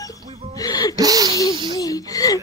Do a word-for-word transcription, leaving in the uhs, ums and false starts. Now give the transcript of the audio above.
Don't leave me.